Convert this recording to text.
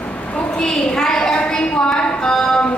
Okay, hi everyone.